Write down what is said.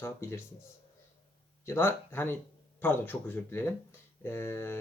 Tutabilirsiniz. Ya da hani pardon, çok özür dilerim.